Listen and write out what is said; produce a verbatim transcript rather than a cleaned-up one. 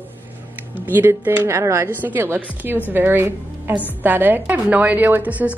beaded thing. I don't know, I just think it looks cute. It's very aesthetic. I have no idea what this is.